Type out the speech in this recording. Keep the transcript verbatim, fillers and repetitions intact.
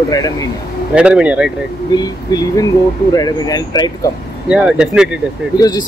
Rider Mania. Rider Mania, right, right. We'll we'll even go to Rider Mania and try to come. Yeah, definitely, definitely. Because this.